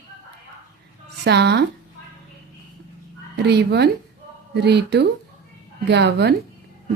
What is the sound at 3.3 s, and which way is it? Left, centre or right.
Speech, right.